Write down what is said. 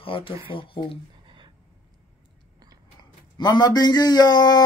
Heart of a home. Mama Bingi yo.